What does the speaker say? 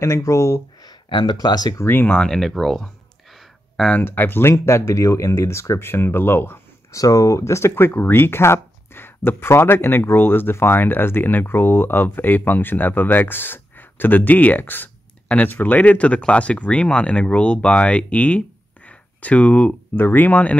Integral and the classic Riemann integral. And I've linked that video in the description below. So just a quick recap. The product integral is defined as the integral of a function f of x to the dx, and it's related to the classic Riemann integral by e to the Riemann